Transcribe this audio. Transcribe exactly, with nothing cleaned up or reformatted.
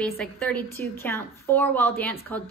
Basic thirty-two count four wall dance called.